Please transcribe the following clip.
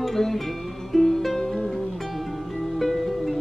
(no speech)